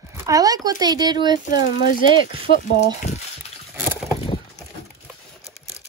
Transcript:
I like what they did with the mosaic football.